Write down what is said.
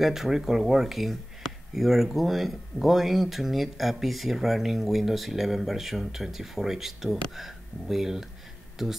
Get Rekall working, you are going to need a PC running Windows 11 version 24H2 build to